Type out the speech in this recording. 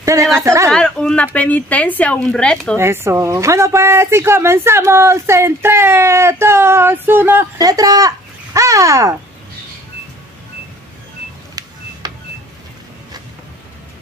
Le va a tocar una penitencia, un reto. Eso. Bueno, pues sí, comenzamos en 3, 2, 1. Letra A.